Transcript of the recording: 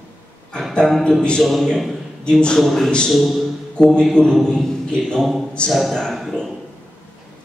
Ha tanto bisogno di un sorriso come colui che non sa darlo.